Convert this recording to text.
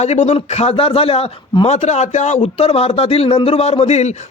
भाजपमधून खासदार झाल्या, मात्र आता उत्तर भारतातील नंदुरबारमधील.